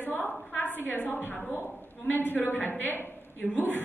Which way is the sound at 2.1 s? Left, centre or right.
Left.